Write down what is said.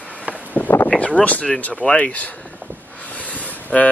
It's rusted into place.